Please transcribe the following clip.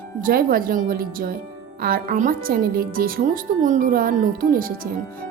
জয় বজরংবলীর জয়। আর আমার চ্যানেলে যে সমস্ত বন্ধুরা নতুন এসেছেন,